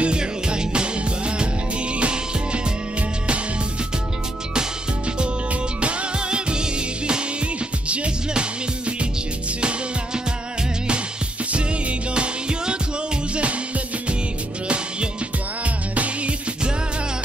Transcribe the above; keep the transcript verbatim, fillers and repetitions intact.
Girl, like nobody can. Oh, my baby, just let me lead you to the light. Take off your clothes and let me rub your body down.